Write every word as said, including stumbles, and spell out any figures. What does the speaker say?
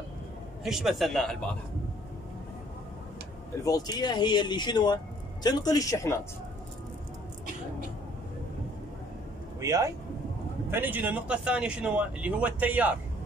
إيش مثلناها البارحة؟ الفولتية هي اللي شنو؟ تنقل الشحنات. وياي؟ فنجي للنقطة الثانية شنو؟ اللي هو التيار.